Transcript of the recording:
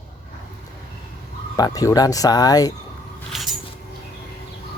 ปาดผิวด้านซ้าย